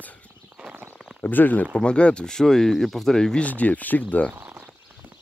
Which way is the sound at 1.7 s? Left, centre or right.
Left.